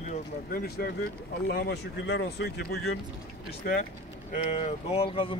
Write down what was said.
Diyorlar demişlerdi. Allah'ıma şükürler olsun ki bugün işte doğalgazımız.